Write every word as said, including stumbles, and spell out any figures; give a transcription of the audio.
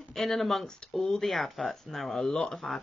In and amongst all the adverts, and there are a lot of adverts.